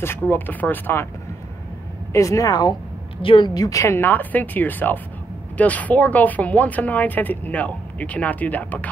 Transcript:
To screw up the first time is now you cannot think to yourself, does 4 go from 1 to 9, 10 to... No, you cannot do that.